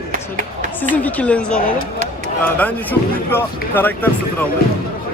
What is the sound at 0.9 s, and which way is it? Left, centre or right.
Speech, centre.